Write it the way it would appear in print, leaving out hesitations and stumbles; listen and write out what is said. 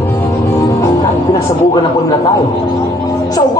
Dahil pinasabugan na po nila tayo. Sa